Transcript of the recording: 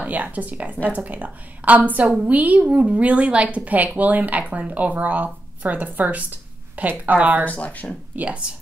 Yeah, just you guys. That's okay, though. So we would really like to pick William Eklund overall for the first pick of our selection. Yes.